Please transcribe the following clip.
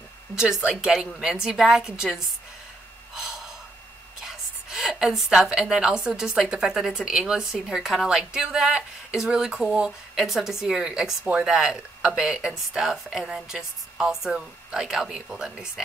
Just like getting Minzy back, just oh, yes, and stuff. And then also just like the fact that it's in English, seeing her kind of like do that is really cool and stuff, to see her explore that a bit and stuff. And then just also like I'll be able to understand.